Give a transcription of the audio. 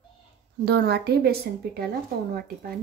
2 वाटी बेसन पिठाला 0.75 वाटी पाणी.